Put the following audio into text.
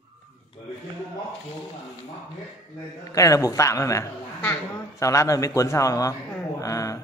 Cái này là buộc tạm thôi mẹ. Tạm thôi. Sau lát nữa mới cuốn sau đúng không? Ừ. À.